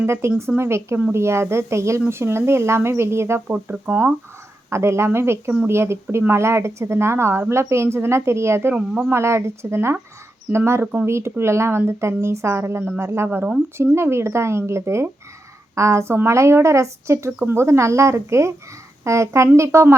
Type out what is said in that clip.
எந்த திங்ஸுமே வைக்க முடியாது. தையல் மிஷின்லேருந்து எல்லாமே வெளியே தான் போட்டிருக்கோம். அது எல்லாமே வைக்க முடியாது. இப்படி மழை அடிச்சதுன்னா, நார்மலாக பேஞ்சதுன்னா தெரியாது, ரொம்ப மழை அடிச்சதுன்னா இந்த மாதிரி இருக்கும். வீட்டுக்குள்ளெல்லாம் வந்து தண்ணி சாரல் அந்த மாதிரிலாம் வரும். சின்ன வீடு தான் எங்களுது. ஸோ மழையோடு ரசிச்சிட்ருக்கும்போது நல்லா இருக்குது. கண்டிப்பாக.